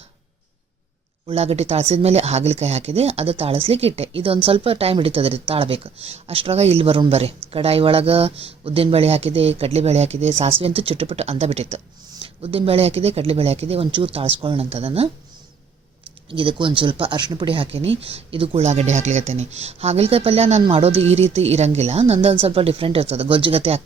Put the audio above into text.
ಉಳ್ಳಾಗಡ್ಡಿ ತಾಳ್ಸಿದ ಮೇಲೆ ಹಾಗಲಕಾಯಿ ಹಾಕಿದೆ, ಅದು ತಾಳಸ್ಲಿಕ್ಕೆ ಇಟ್ಟೆ. ಇದೊಂದು ಸ್ವಲ್ಪ ಟೈಮ್ ಹಿಡಿತದೆ ರೀ ತಾಳಬೇಕು. ಅಷ್ಟ್ರಾಗ ಇಲ್ಲಿ ಬರೋಣ ಬರ್ರಿ. ಕಡಾಯಿ ಒಳಗೆ ಉದ್ದಿನಬೇಳೆ ಹಾಕಿದೆ, ಕಡಲೆಬೇಳೆ ಹಾಕಿದೆ, ಸಾಸಿವೆ ಅಂತೂ ಚಿಟ್ಟುಪಟ್ಟು ಅಂತ ಬಿಟ್ಟಿತ್ತು. ಉದ್ದಿನಬೇಳೆ ಹಾಕಿದೆ, ಕಡಲೆಬೇಳೆ ಹಾಕಿದೆ, ಒಂಚೂರು ತಾಳ್ಸ್ಕೊಳ್ಳೋಣ ಅಂತ ಅದನ್ನು. ಇದಕ್ಕೂ ಒಂದು ಸ್ವಲ್ಪ ಅರ್ಶಿನ ಪುಡಿ ಹಾಕೀನಿ, ಇದಕ್ಕೂ ಉಳ್ಳಾಗಡ್ಡೆ ಹಾಕ್ಲಿಕತ್ತೀನಿ. ಹಾಗಲಕಾಯಿ ಪಲ್ಯ ನಾನು ಮಾಡೋದು ಈ ರೀತಿ ಇರಂಗಿಲ್ಲ, ನಂದು ಒಂದು ಸ್ವಲ್ಪ ಡಿಫ್ರೆಂಟ್ ಇರ್ತದೆ, ಗೊಜ್ಜುಗತೆ.